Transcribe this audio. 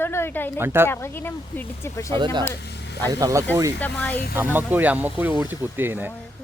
പോയിട്ട് അതിന്റെ ചിറകിനെ പിടിച്ച്, പക്ഷെ അതല്ല, അത് തള്ളക്കോഴി, അമ്മക്കോഴി ഓടിച്ച് കുത്തി അതിനെ.